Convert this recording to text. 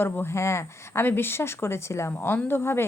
হ্যাঁ, আমি বিশ্বাস করেছিলাম অন্ধভাবে।